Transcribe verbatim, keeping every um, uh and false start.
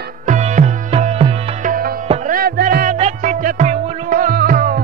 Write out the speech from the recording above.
راځه راځه چې ټپي ولو.